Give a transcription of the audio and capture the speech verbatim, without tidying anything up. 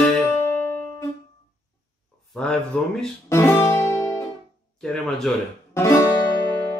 Φα εβδόμης και ρε ματζόρε.